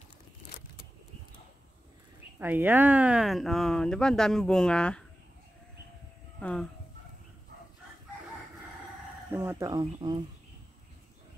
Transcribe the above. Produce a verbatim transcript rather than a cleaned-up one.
Ayan. Oh, di ba ang daming bunga? Oh. Yung mga to, oh, oh.